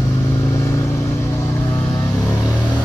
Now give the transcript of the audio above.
(no speech)